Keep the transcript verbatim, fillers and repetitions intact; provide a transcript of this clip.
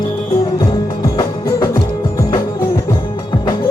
(no speech)